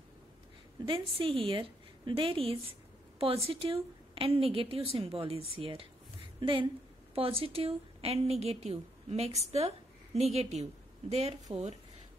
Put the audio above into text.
Then see here, there is positive and negative symbol is here. Then positive and negative makes the negative. Therefore,